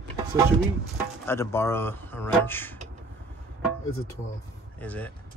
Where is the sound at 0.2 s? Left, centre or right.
Centre.